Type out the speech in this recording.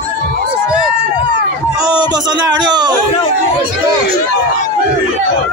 Ô, Bolsonaro!